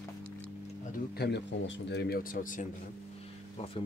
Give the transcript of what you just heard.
هادو كاملين promotion دايرين 199 درهم، راه فيهم.